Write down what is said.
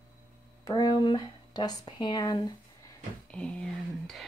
Broom, dustpan, and